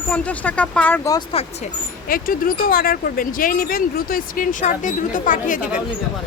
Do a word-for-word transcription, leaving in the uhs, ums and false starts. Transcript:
পঞ্চাশ টাকা পার গজ থাকছে। একটু দ্রুত অর্ডার করবেন, যেই নেবেন দ্রুত স্ক্রিনশট দিয়ে দ্রুত পাঠিয়ে দিবেন।